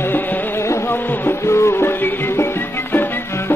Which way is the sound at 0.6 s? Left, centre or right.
Left.